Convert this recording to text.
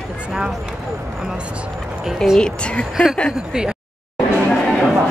It's now almost 8. 8. Yeah.